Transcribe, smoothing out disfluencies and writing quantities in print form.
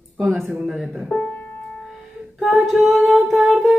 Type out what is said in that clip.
Con la segunda letra. Cayó la tarde.